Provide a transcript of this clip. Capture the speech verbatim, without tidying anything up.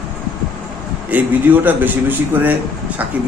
এই ভিডিওটা বেশি বেশি করে সাকিব।